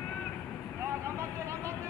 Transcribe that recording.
頑張って頑張って。